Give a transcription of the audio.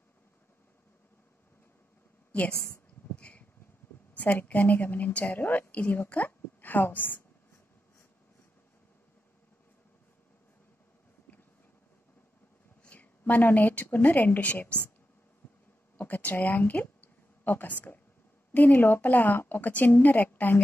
Yes, సరిగ్గానే గమనించారు, ఇది ఒక హౌస్. మనం నేర్చుకున్న రెండు షేప్స్, ఒక ట్రయాంగిల్, ఒక స్క్వేర్. దీని లోపల ఒక చిన్న రెక్టాంగిల్.